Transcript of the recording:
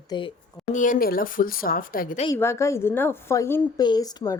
ಮತ್ತು ಆನಿಯನ್ ಎಲ್ಲ full soft ಆಗಿದೆ. ಇವಾಗ ಇದನ್ನು ಫೈನ್ ಪೇಸ್ಟ್.